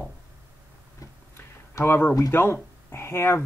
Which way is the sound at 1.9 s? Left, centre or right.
Left.